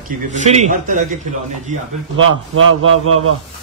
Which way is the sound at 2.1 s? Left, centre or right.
Right.